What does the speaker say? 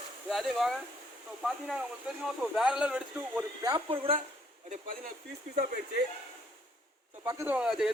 இது அதே வாங்க. ஸோ பார்த்தீங்கன்னா உங்களுக்கு தெரியும். ஸோ வேற லெவல் வெடிச்சிட்டு ஒரு பேப்பர் கூட அப்படியே பார்த்தீங்கன்னா பீஸ் பீஸாக போயிடுச்சு. ஸோ பக்கத்தில் வாங்க. அஜய்.